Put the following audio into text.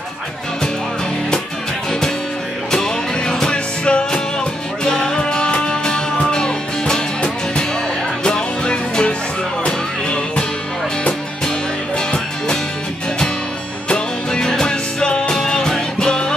Lonely whistle blow. Lonely whistle blow. Lonely whistle blow.